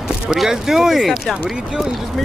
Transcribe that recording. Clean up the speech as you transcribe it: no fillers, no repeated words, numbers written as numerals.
What are you guys doing? What are you doing? You just made